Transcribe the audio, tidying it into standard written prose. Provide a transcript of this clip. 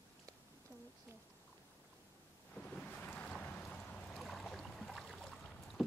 Don't see.